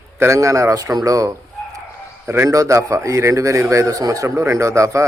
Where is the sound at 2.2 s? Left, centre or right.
Right.